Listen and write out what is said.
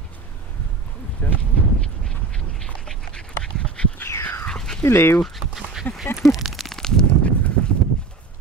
Hello.